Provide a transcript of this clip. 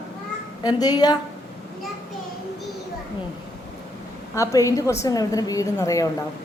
എന്ത് ചെയ്യാ? ആ പെയിൻറ്റ് കുറച്ച് കഴിയുമ്പോഴത്തേന് വീട് നിറയെ ഉണ്ടാവും.